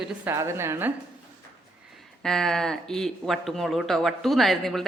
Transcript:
ഒരു സാധനമാണ് ഈ വട്ടുമോള് കേട്ടോ. വട്ടൂന്നായിരുന്നു ഇവളുടെ.